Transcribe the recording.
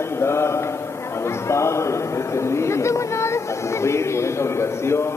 Ayudar a los padres de este niño a cumplir con esa obligación.